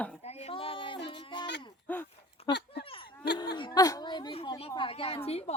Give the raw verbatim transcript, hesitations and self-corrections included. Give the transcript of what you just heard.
ใจเอ็มได้อะไรเหมือนกัน โอ้ยมีของมาฝากย่าชิบอก